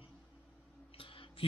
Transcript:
If you